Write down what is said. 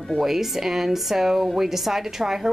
Boys, and so we decided to try her.